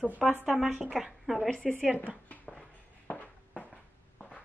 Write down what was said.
Su pasta mágica, a ver si es cierto.